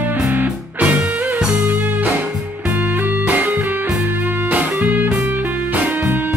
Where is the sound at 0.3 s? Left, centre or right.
Right.